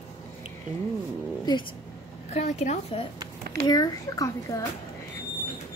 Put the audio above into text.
Ooh. It's kind of like an outfit. Here's your coffee cup.